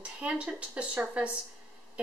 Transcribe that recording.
Tangent to the surface.